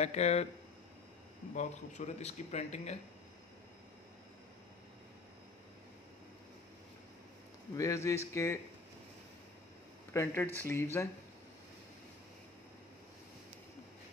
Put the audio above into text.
है, बहुत खूबसूरत इसकी प्रिंटिंग है। वेयर्स इसके प्रिंटेड स्लीव्स हैं।